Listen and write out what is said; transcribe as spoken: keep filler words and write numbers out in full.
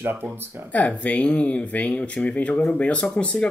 Tirar pontos, cara. É, vem, vem, o time vem jogando bem. Eu só consigo.